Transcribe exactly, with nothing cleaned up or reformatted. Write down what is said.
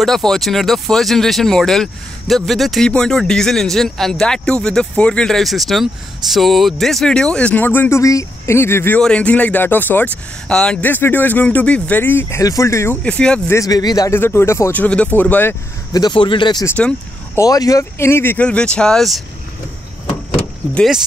Toyota Fortuner, the first generation model, the, with the three point oh diesel engine, and that too with the four-wheel drive system. So this video is not going to be any review or anything like that of sorts, and this video is going to be very helpful to you if you have this baby, that is the Toyota Fortuner with the four by with the four-wheel drive system, or you have any vehicle which has this.